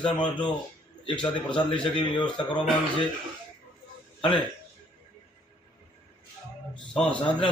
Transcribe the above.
માણસનો એકસાથે પ્રસાદ લઈ શકે એવી વ્યવસ્થા કરવામાં આવી છે. અને સાંજના.